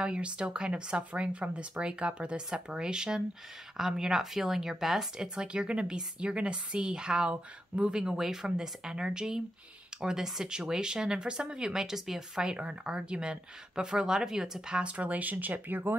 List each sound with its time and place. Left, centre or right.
0.0 s speech: centre; by 15.8 s right